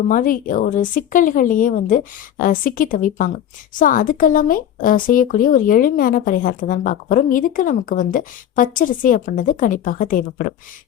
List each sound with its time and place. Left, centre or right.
0.1 s speech: left